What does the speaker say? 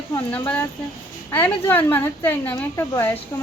Phone number আছে। আর আমি জোয়ান মানুষ চাই না, আমি একটা বয়স্ক।